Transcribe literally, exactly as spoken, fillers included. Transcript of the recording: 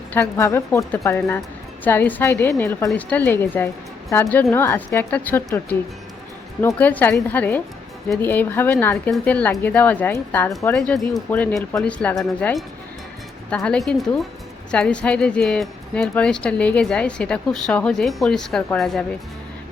ঠিকঠাকভাবে পড়তে পারে না, চারি সাইডে নেল পালিশটা লেগে যায়। তার জন্য আজকে একটা ছোট্ট টিপ, নখের চারিধারে যদি এইভাবে নারকেল তেল লাগিয়ে দেওয়া যায়, তারপরে যদি উপরে নেল পলিশ লাগানো যায়, তাহলে কিন্তু চারি সাইডে যে নেল পলিশটা লেগে যায় সেটা খুব সহজেই পরিষ্কার করা যাবে।